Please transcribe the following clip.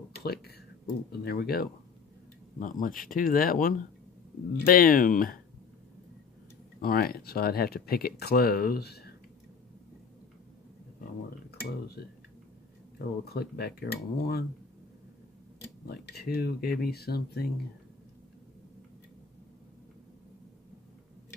Click. Ooh, and there we go. Not much to that one. Boom. Alright, so I'd have to pick it closed if I wanted to close it. Got a little click back here on one. Like two gave me something.